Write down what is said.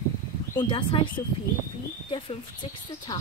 Und das heißt so viel wie der 50. Tag.